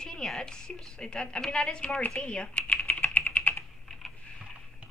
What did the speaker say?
It seems like that. I mean, that is Mauritania.